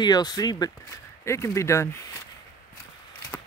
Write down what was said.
TLC, but it can be done.